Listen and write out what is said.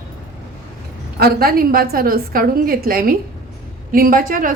अर्धा लिंबाचा रस काढून घेतलाय मी. लिंबाच्या रस.